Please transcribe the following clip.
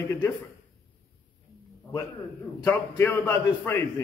Make it different. What? Tell me about this phrase then.